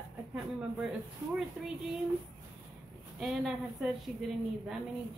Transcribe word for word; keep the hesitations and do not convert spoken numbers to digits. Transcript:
I can't remember if two or three jeans, and I had said she didn't need that many.